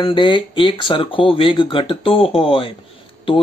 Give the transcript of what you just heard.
એક સરખો વેગ ઘટતો હોય તો.